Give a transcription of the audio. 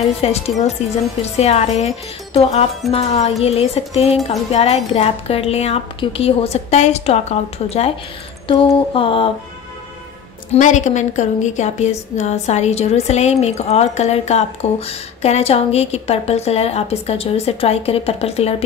अभी festival season फिर से आ रहे हैं, तो आप ये ले सकते हैं, काफ़ी प्यारा है, ग्रैब कर लें आप, क्योंकि हो सकता है स्टॉक आउट हो जाए। तो मैं रिकमेंड करूँगी कि आप ये साड़ी ज़रूर से लें। मैं एक और कलर का आपको कहना चाहूँगी कि पर्पल कलर आप इसका ज़रूर से ट्राई करें। पर्पल कलर भी।